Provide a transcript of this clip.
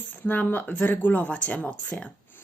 Nam wyregulować emocje.